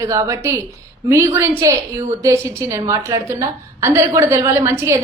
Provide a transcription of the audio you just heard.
కాబట్టి మీ గురించే ఈ ఉద్దేశించి నేను మాట్లాడుతున్నా. అందరికి కూడా తెలవాలి మంచిగా.